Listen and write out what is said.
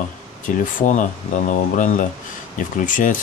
Телефона данного бренда не включается.